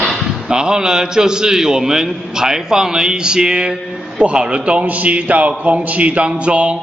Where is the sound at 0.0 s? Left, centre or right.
Centre.